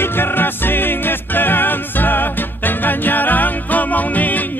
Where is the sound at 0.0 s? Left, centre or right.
Left.